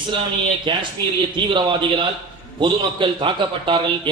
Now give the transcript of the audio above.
இஸ்லாமிய காஷ்மீரிய தீவிரவாதிகளால் பொதுமக்கள் தாக்கப்பட்டார்கள்.